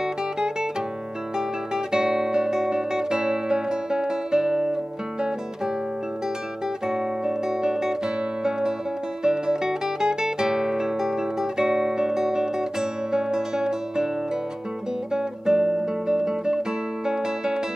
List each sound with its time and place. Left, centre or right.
0.0 s music: centre
1.9 s music: right
6.9 s music: right
15.1 s guitar: centre